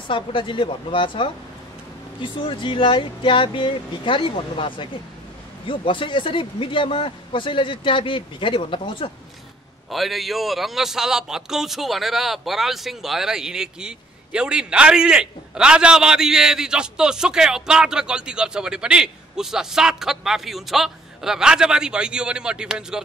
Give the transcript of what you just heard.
सापकोटाजीले भन्नुभएको छ किशोरजीलाई ट्याबे भिखारी भन्नुभएको छ कि यो बसै यसरी मिडियामा कसैलाई चाहिँ ट्याबे भिखारी भन्न पाउँछ? होइन, यो रङ्गशाला भत्काउँछु भनेर बराल सिंह भएर हिँडे कि एउटी नारीले राजावादीले यदि जस्तो सुकै अपराध र गल्ती गर्छ भने पनि उसलाई 7 खत माफी हुन्छ र राजावादी भइदियो भने म डिफेन्स गर्छु।